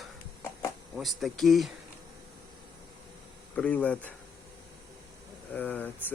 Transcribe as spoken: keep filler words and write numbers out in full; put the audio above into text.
Ось такий прилад. Це.